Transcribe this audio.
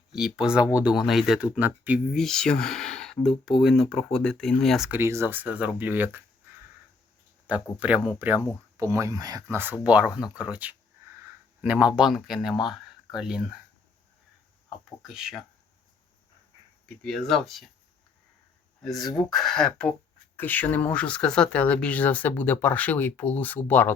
І по заводу вона йде тут над піввісю, повинно проходити. Ну, я, скоріш за все, зроблю як таку пряму-пряму, по-моєму, як на Subaru. Ну, коротше, нема банки, нема колін. А поки що підв'язався. Звук поки що не можу сказати, але більш за все буде паршивий полу Subaru.